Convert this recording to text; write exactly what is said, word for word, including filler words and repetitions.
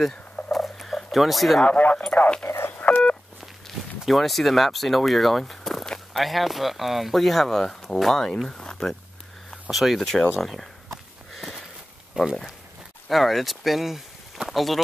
Do you want to see the? You want to see the map so you know where you're going? I have a, um. Well, you have a line, but I'll show you the trails on here. On there. All right, it's been a little.